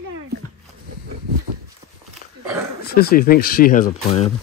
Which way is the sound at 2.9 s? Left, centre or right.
Left.